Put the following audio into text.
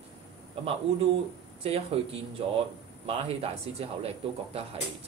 咁啊，烏都即係一去見咗馬希大師之後咧，亦都覺得係。